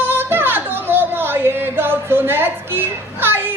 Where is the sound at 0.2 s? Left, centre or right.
Right.